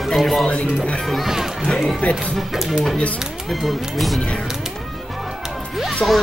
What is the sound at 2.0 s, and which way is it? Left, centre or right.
Speech, left.